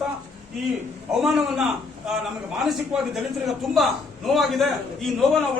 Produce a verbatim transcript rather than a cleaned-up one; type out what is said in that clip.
ಈ ಅವಮಾನವನ್ನ ಆ, ನಮಗೆ ಮಾನಸಿಕವಾಗಿ ದಲಿತರಿಗೆ ತುಂಬಾ ನೋವಾಗಿದೆ. ಈ ನೋವನ್ನ.